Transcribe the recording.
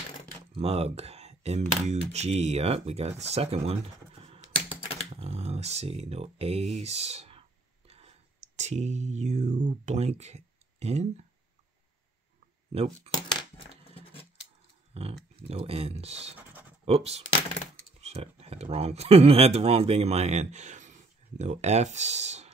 Mug. M-U-G. Up, we got the second one. Let's see. No A's. T U blank N. Nope. No N's. Oops. Shit, had the wrong thing in my hand. No F's.